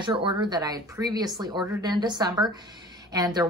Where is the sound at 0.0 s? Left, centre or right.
Centre.